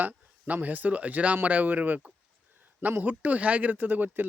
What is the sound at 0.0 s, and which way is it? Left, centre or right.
Speech, right.